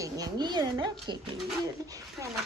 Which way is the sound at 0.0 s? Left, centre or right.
Centre.